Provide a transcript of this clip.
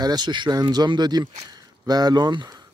هرسش رو انجام دادیم و الان.